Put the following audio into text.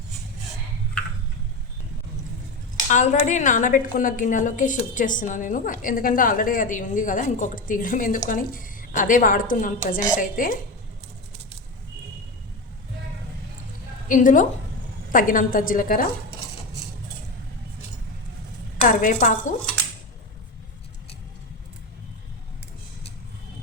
Already నానబెట్టుకున్న గిన్నెలోకి shift చేస్తున్నాను నేను, ఎందుకంటే ఆల్రెడీ అది ఉంది కదా, ఇంకొకటి తీయడం ఎందుకని అదే వాడుతున్నాను ప్రజెంట్ అయితే. ఇందులో తగినంత జీలకర్ర, కరివేపాకు,